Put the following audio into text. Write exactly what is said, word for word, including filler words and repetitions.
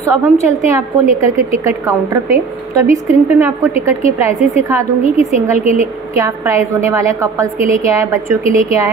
तो अब हम चलते हैं आपको लेकर के टिकट काउंटर पे। तो अभी स्क्रीन पे मैं आपको टिकट के प्राइसेस दिखा दूंगी कि सिंगल के लिए क्या प्राइस होने वाला है, कपल्स के लिए क्या है, बच्चों के लिए क्या है।